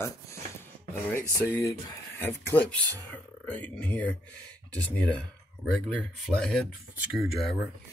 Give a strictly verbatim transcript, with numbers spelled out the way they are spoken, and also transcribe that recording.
All right, so you have clips right in here. You just need a regular flathead screwdriver.